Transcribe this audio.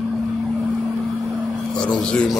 If I don't zoom.